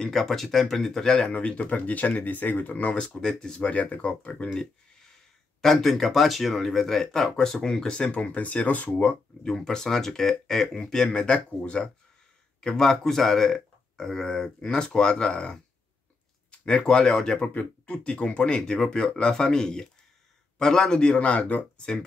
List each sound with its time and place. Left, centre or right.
0.0 s speech: centre
1.3 s speech: left
3.3 s speech: left
3.6 s speech: left
5.6 s speech: centre; by 9.1 s left
9.4 s speech: centre
11.1 s speech: left
12.5 s speech: centre; by 21.8 s left